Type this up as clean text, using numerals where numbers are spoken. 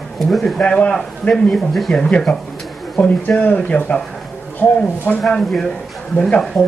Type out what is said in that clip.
ผมรู้สึกได้ว่าเล่มนี้ผมจะเขียนเกี่ยวกับเฟอร์นิเจอร์เกี่ยวกับห้องค่อนข้างเยอะเหมือนกับผม